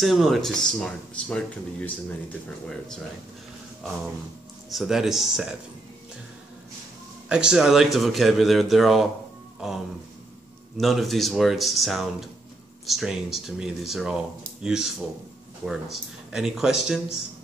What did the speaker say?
Similar to smart. Smart can be used in many different words, right? So that is savvy. Actually, I like the vocabulary. They're all, none of these words sound strange to me. These are all useful words. Any questions?